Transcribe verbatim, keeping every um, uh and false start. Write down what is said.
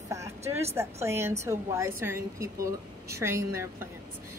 Factors that play into why certain people train their plants.